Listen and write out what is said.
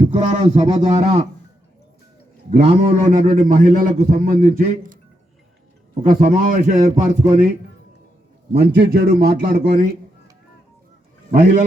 శుక్రవారం సభ ద్వారా గ్రామంలో ఉన్నటువంటి మహిళలకు సంబంధించి ఒక సమావేశం ఏర్పరచుకొని మంచి చెడు మాట్లాడుకొని మహిళల.